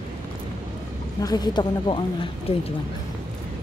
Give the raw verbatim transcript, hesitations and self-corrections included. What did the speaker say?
Nakikita ko na po ang uh, twenty-one.